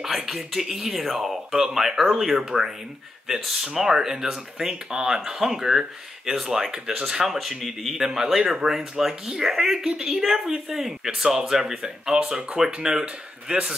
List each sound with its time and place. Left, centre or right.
0.0 s speech: centre
13.0 s speech: right